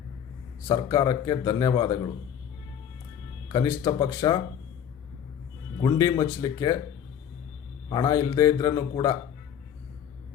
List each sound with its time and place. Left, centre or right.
0.7 s a man's voice: centre
3.5 s a man's voice: centre
5.8 s a man's voice: centre
7.9 s a man's voice: centre